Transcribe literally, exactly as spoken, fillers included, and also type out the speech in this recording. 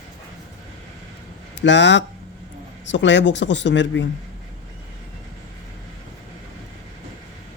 Lak. Suklaya buhok sa customer, Bing.